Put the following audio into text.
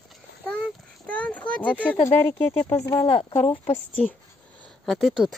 Вообще-то, Дарик, я тебя позвала коров пасти. А ты тут.